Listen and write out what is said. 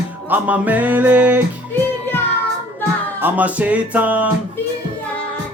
Ama melek Bir yanda. Ama şeytan. Bir.